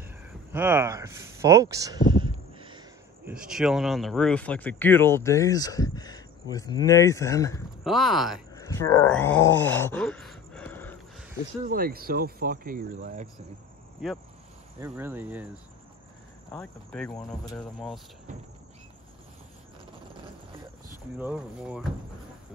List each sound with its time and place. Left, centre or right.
0.5 s speech: centre
3.3 s speech: centre
7.8 s speech: centre
8.5 s a sound: centre
11.6 s speech: right
14.0 s speech: centre
16.5 s speech: centre
21.2 s speech: centre